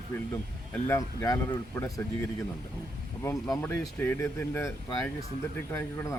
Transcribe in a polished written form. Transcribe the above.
ഫീൽഡും എല്ലാം ഗാലറി ഉൾപ്പെടെ സജ്ജീകരിക്കുന്നുണ്ട്. അപ്പം നമ്മുടെ ഈ സ്റ്റേഡിയത്തിന്റെ ട്രാക്ക്, സിന്തറ്റിക് ട്രാക്കിൽ കൂടെ.